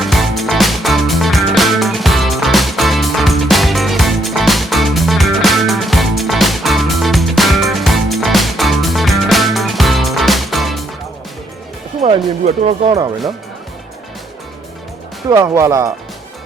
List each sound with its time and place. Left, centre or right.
0.0 s music: centre
12.6 s speech: right
15.3 s speech: centre